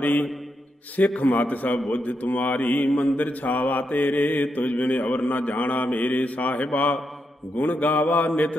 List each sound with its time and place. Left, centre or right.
0.0 s mantra: left
7.5 s mantra: left